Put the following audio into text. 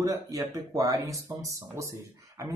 E a pecuária em expansão. Ou seja, a